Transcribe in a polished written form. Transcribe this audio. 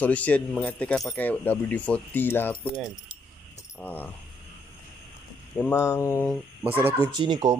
Solution mengatakan pakai WD-40 lah apa kan. Memang masalah kunci ni.